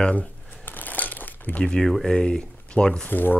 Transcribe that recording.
We give you a plug for